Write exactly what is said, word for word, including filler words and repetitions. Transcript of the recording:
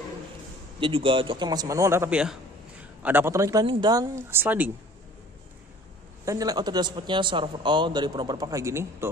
Dia juga joknya masih manual ya, tapi ya. Ada pattern reclining dan sliding. Dan nilai outer dashboardnya secara overall dari penumpang depan kayak gini tuh.